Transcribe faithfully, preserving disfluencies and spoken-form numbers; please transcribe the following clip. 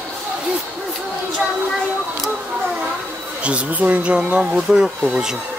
Cızbız oyuncağından yok burada ya. Cızbız oyuncağından burada yok babacığım.